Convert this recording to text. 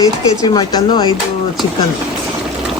5 KG mutton, 5 chicken.